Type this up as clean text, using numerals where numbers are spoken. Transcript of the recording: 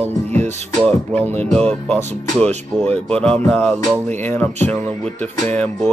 Lonely as fuck, rolling up on some kush, boy. But I'm not lonely and I'm chilling with the fanboy.